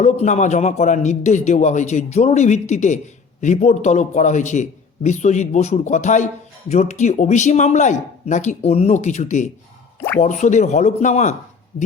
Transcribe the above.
হলফনামা জমা করার নির্দেশ দেওয়া হয়েছে। জরুরি ভিত্তিতে রিপোর্ট তলব করা হয়েছে। বিশ্বজিৎ বসুর কথায়, জোট কি ওবিসি মামলায় নাকি অন্য কিছুতে? পর্ষদের হলফনামা।